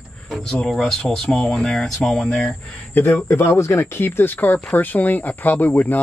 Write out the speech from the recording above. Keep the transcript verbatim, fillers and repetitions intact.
There's a little rust hole, small one there, and small one there. If, it, if I was gonna keep this car personally, I probably would not.